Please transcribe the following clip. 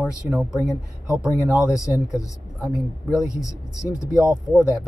You know, help bringing all this in, because, I mean, really, he seems to be all for that.